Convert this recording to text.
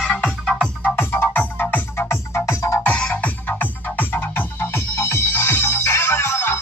(no speech)